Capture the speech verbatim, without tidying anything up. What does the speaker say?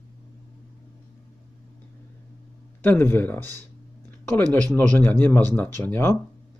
Ten wyraz. Kolejność mnożenia nie ma znaczenia.